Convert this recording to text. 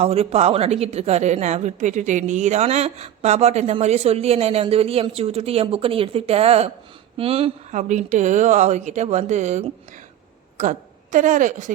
அவரு பாவம் நடுங்கிட்டு இருக்காரு. நான் அவர்கிட்ட போயிட்டு, நீ தானே பாபாட்ட இந்த மாதிரி சொல்லி என்னை வந்து வெளியே அமுச்சு விட்டுட்டு என் புக்கை நீ எடுத்துக்கிட்ட அப்படின்ட்டு அவர்கிட்ட வந்து கத்துறாரு.